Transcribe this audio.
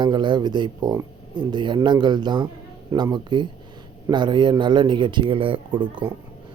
எண்ணங்களை விதைப்போம். இந்த எண்ணங்கள் தான் நமக்கு நிறைய நல்ல நிகழ்ச்சிகளை கொடுக்கும்.